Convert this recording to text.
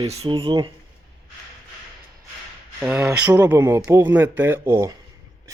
Ісузу. Що робимо? Повне ТО.